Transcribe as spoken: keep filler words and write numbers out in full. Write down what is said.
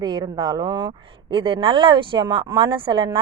இருந்தாலும் இது நல்ல விஷயமா மனசில்.